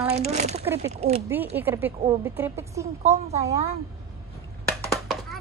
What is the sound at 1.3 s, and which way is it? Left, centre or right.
Speech, centre.